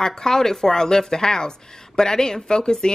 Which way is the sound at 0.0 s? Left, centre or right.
Centre.